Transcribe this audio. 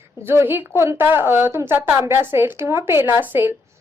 जोही कोणता तुमचा तांब्या असेल किंवा पेला असेल.